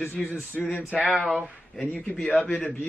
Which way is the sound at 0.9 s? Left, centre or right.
Centre.